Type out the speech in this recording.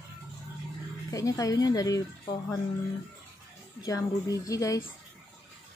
Kayaknya kayunya dari pohon jambu biji guys.